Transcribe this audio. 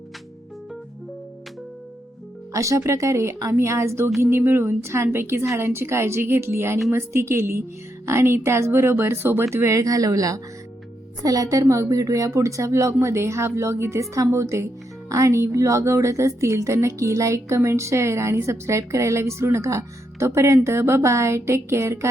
अशा प्रकारे आम्ही आज दोघींनी मिळून छानपैकी झाडांची काळजी घेतली आणि मस्ती केली आणि त्याचबरोबर सोबत वेळ घालवला. चला तर मग भेटूया पुढच्या व्लॉगमध्ये. हा व्लॉग इथेच थांबवते आणि व्लॉग आवडत असतील तर नक्की like, comment, share आणि सबस्क्राईब करायला विसरू नका. तोपर्यंत bye, take care.